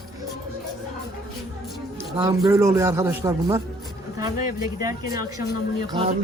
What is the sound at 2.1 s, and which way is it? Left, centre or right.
A man's voice, centre.